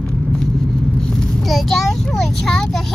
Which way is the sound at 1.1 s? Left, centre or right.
Centre.